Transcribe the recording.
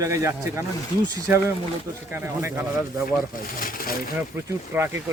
জায়গায় যাচ্ছে, কারণ জুস হিসাবে মূলত সেখানে অনেক আনারস ব্যবহার হয়। আর এখানে প্রচুর ট্রাকে করে।